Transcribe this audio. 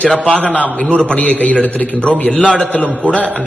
சிறப்பாக நாம் இன்னொரு பணியை கையில் எடுத்திருக்கின்றோம். எல்லா இடத்திலும் கூட.